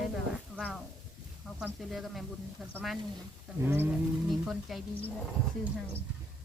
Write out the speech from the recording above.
แบบว่าเว้าขอความช่วยเหลือกับแม่บุญเพิ่นประมาณนี้นะเพิ่นก็เลยแบบมีคนใจดีแบบซื้อให้